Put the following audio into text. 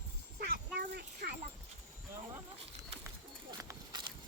ขาดแล้วไหมขาดแล้ว